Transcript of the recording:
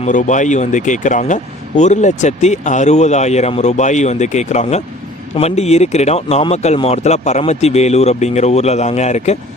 ரூபாய் வந்து கேட்குறாங்க. 1,60,000 ரூபாய் வந்து கேட்குறாங்க. வண்டி இருக்கிற இடம் நாமக்கல் மாவட்டத்தில் பரமத்தி வேலூர் அப்படிங்கிற ஊரில் தாங்க இருக்குது.